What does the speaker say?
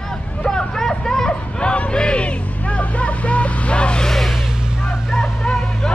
No justice! No peace! No justice! No peace! No justice!